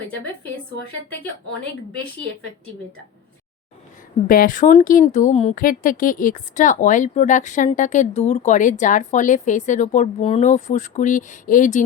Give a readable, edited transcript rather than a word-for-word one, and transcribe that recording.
হয়ে যাবে। ফেস ওয়াশের থেকে অনেক বেশি এফেক্টিভ এটা। বেসন কিন্তু মুখের থেকে এক্সট্রা অয়েল প্রোডাকশানটাকে দূর করে, যার ফলে ফেসের ওপর ব্রণ, ফুসকুড়ি এই।